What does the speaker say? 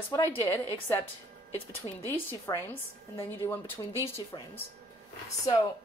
That's what I did, except it's between these two frames, and then you do one between these two frames. So